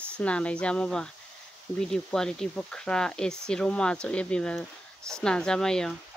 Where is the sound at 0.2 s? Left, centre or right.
Centre.